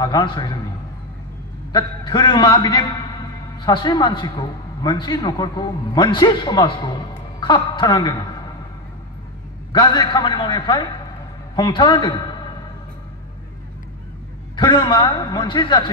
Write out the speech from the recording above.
आगान सुरनाय जोंनि। दा धोरोमा बिदि सासे मानसिखौ, मोनसे न'खरखौ, मोनसे समाजखौ खाबथानानै दोनो, गाज्रि खामानि मावनायनिफ्राय हमथानानै दोनो। धोरोमा मोनसे जाथि।